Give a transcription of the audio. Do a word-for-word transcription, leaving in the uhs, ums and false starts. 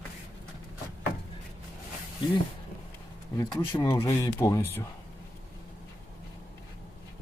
І відкручуємо вже її повністю.